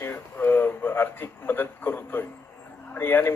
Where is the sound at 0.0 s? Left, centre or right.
Left.